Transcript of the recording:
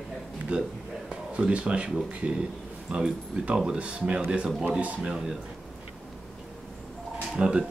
Dirt. So this one should be okay. Now we talk about the smell. There's a body smell here. Now the